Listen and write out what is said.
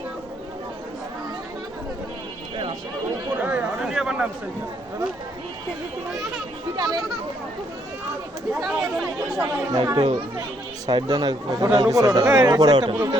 না, একটু সাইড দেন, উপরে ওঠেন।